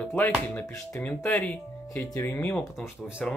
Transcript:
Лайк или напишет комментарий. Хейтеры мимо, потому что вы все равно.